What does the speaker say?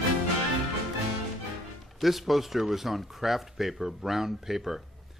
This poster was on craft paper, brown paper.